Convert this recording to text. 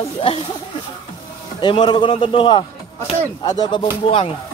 Eh, mura ba ko nonton duha? Asin. Ada pa buang.